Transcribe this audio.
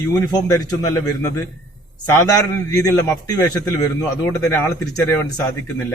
Uniform ധരിച്ചൊന്നല്ല വരുന്നത്, സാധാരണ രീതിയിലുള്ള മഫ്തി വേഷത്തിൽ വരുന്നു. അതുകൊണ്ട് തന്നെ ആളെ തിരിച്ചറിയാൻ വേണ്ടി സാധിക്കുന്നില്ല.